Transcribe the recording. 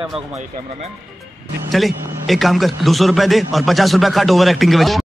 Camera घुमाइए cameraman. चले एक काम कर, 200 रुपए दे और 50 रुपए काट ओवर एक्टिंग के वजह।